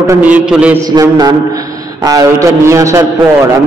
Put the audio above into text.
ওটা নিয়ে চলে এসেছিলাম নান। আর ওইটা নিয়ে আসার পর আমি